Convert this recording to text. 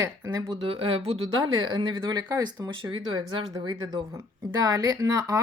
Не буду далі, не відволікаюсь, тому що відео, як завжди, вийде довгим. Далі на